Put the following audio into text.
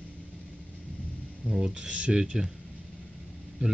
Вот все эти.